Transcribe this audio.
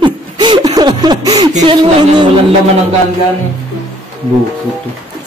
Case lang yan, walang laman ng gaan-gaan eh. Buko to.